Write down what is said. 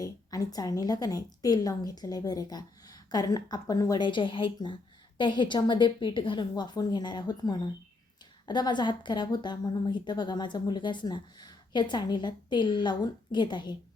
आणि चाळणीला का नाही तेल लावून घेतलेलं आहे बरं का, कारण आपण वड्या ज्या आहेत ना त्या ह्याच्यामध्ये पीठ घालून वाफवून घेणार आहोत म्हणून. आता माझा हात खराब होता म्हणून मग इथं बघा माझा मुलगाच ना ह्या चाळणीला तेल लावून घेत आहे.